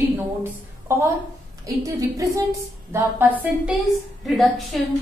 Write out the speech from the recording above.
Denotes or it represents the percentage reduction.